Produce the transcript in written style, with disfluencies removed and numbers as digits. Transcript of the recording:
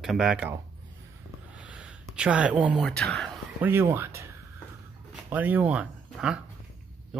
Come back, I'll try it one more time. What do you want? What do you want? Huh? You